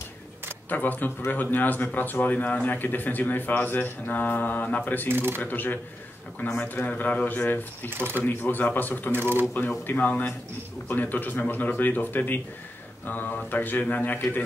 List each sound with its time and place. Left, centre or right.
0.7 s a man's voice: left
5.0 s speech: right
5.4 s a man's voice: left
7.9 s speech: right
8.2 s a man's voice: left
9.1 s speech: right
9.5 s a man's voice: left